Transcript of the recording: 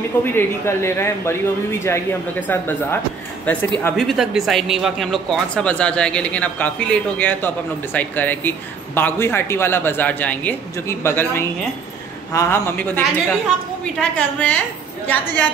Mummy को भी ready कर ले रहे हैं, बड़ी मम्मी भी जाएगी हम लोग के साथ बाज़ार। वैसे भी अभी भी तक डिसाइड नहीं हुआ कि हम लोग कौन सा बाज़ार जाएंगे, लेकिन अब काफ़ी लेट हो गया है तो अब हम लोग डिसाइड कर रहे हैं कि बागुईहाटी वाला बाज़ार जाएंगे जो कि बगल में ही है। हाँ, मम्मी को देखने का हम मुँह मीठा कर रहे हैं जाते जाते।